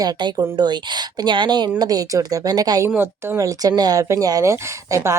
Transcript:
ചേട്ടായി കൊണ്ടുപോയി. അപ്പം ഞാൻ ആ എണ്ണ തേച്ച് കൊടുത്തു. അപ്പോൾ എന്റെ കൈ മൊത്തം വെളിച്ചെണ്ണ ആയപ്പോൾ ഞാൻ.